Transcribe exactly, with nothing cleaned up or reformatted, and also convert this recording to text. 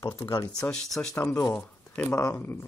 Portugalii. Coś, coś tam było. Chyba.